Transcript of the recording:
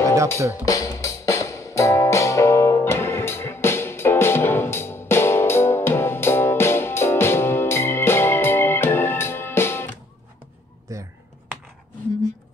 Adapter. There.